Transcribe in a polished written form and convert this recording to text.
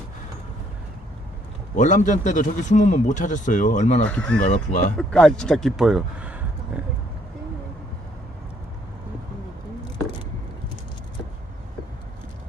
월남전 때도 저기 숨으면 못 찾았어요. 얼마나 깊은가 러프가. 아, 진짜 깊어요.